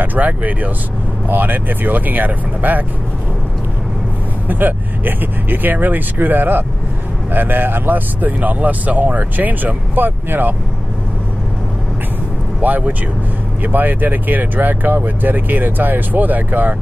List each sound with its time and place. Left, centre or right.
0.0 s speech: right
4.5 s speech: right
12.6 s speech: right